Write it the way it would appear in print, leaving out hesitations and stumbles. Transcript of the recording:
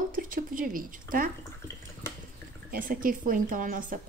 Outro tipo de vídeo, tá? Essa aqui foi, então, a nossa